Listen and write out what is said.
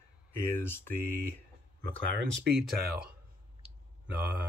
Is the McLaren Speedtail.